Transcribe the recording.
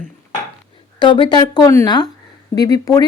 তবে তার কন্যা বিবি পরী।